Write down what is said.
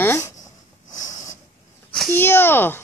Ja.